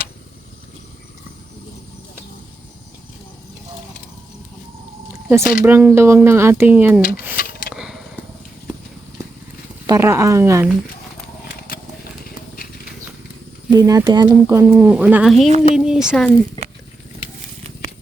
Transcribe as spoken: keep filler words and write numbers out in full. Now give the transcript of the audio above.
Sa sobrang luwang ng ating ano, paraangan. Hindi natin alam kung anong unahing linisan.